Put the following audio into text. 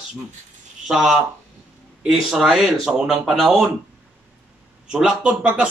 Sa Israel sa unang panahon. So laktod pagka.